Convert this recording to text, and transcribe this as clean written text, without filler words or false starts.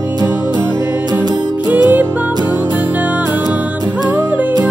Your head up, keep on moving on. Hold